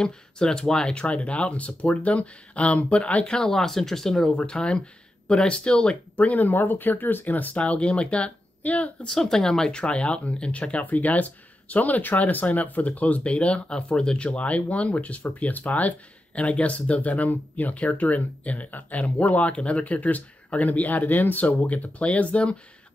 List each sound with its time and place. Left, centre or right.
0.0 s speech: centre
1.0 s speech: left
3.3 s speech: centre
6.1 s speech: left
6.5 s speech: left
7.5 s speech: left
9.2 s speech: centre; by 22.6 s left